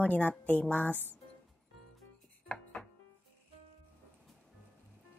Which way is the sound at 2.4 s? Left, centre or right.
Left.